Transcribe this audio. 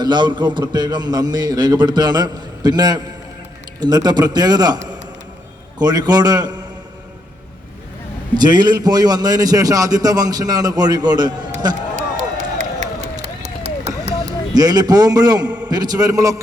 എല്ലാവർക്കും പ്രത്യേകം നന്ദി രേഖപ്പെടുത്തുകയാണ്. പിന്നെ ഇന്നത്തെ പ്രത്യേകത, കോഴിക്കോട് ജയിലിൽ പോയി വന്നതിന് ശേഷം ആദ്യത്തെ ഫംഗ്ഷനാണ് കോഴിക്കോട്. ജയിലിൽ പോകുമ്പോഴും തിരിച്ചു വരുമ്പോഴൊക്കെ.